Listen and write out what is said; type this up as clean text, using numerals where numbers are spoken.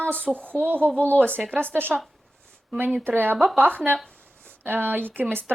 Сухого волосся. Якраз те, що мені треба, пахне якимись.